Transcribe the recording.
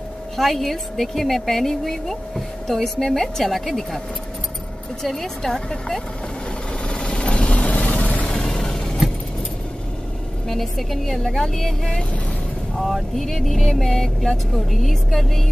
High heels देखिए मैं पहनी हुई हूँ, तो इसमें मैं चला के दिखाती हूँ। तो चलिए स्टार्ट करते हैं। मैंने सेकंड गियर लगा लिए हैं और धीरे धीरे मैं क्लच को रिलीज कर रही।